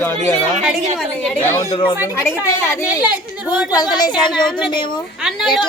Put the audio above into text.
అడిగారా? అడిగిన వాళ్ళని ఏమంటారు వాళ్ళు? అడిగితే అది భూమి కొలతలేసాక చదువుతాం మేము. ఎట్లా?